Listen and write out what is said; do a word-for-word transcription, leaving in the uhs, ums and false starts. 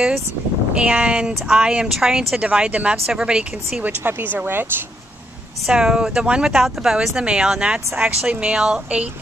And I am trying to divide them up so everybody can see which puppies are which. So the one without the bow is the male, and that's actually male eight.